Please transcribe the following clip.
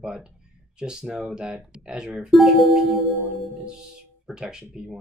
But just know that Azure Information P1 is protection P1.